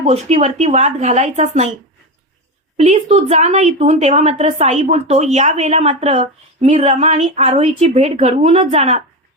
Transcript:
गोष्टीवरती वाद घालायचाच नाही, प्लीज तू जा ना इथून. तेव्हा मात्र साई बोलतो, या वेळेला मात्र मी रमा आणि आरोहीची भेट घडवूनच जाणार.